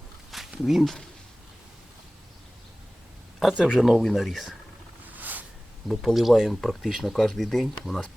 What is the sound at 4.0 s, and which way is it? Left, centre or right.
Speech, centre.